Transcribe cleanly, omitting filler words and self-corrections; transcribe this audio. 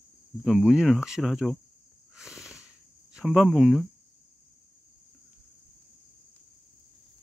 일단 무늬는 확실하죠. 산반복륜?